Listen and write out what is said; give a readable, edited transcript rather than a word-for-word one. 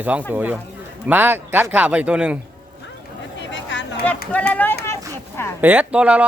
สองตัวอยู่ มากัดขาบไว้ตัวหนึ่ง เป็ดตัวละ150ค่ะ เป็ดตัวละ